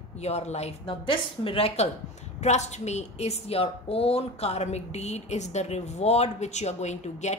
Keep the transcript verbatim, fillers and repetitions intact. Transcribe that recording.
your life. Now this miracle, trust me, is your own karmic deed, is the reward which you are going to get.